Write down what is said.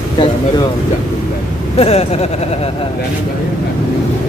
Gak sido. Lah bahaya.